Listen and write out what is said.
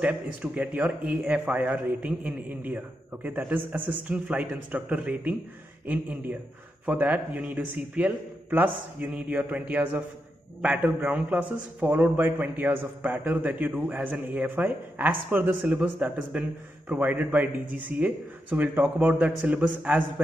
Step is to get your AFIR rating in India. Okay, that is Assistant Flight Instructor rating in India. For that, you need a CPL, plus you need your 20 hours of PATR ground classes followed by 20 hours of PATR that you do as an AFI as per the syllabus that has been provided by DGCA. So we'll talk about that syllabus as well.